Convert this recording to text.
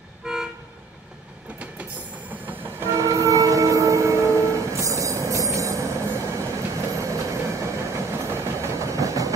(no speech)